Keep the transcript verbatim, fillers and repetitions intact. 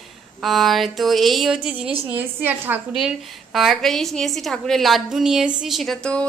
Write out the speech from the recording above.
আর তো এই হচ্ছে জিনিস নিয়ে এসেছি। আর ঠাকুরের আর একটা জিনিস নিয়ে এসেছি, ঠাকুরের লাড্ডু নিয়ে এসেছি, সেটা তো।